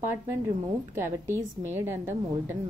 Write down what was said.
Compartment removed, cavities made and the molten.